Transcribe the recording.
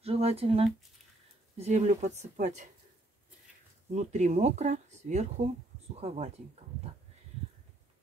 Желательно землю подсыпать. Внутри мокро, сверху суховатенько. Вот так.